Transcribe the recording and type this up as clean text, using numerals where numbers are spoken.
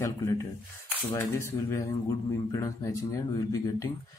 calculated. So by this we will be having good impedance matching and we will be getting